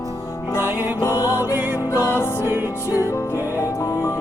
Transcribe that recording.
나의 모든 것을 주께.